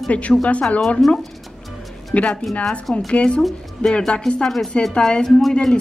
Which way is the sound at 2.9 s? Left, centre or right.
Left.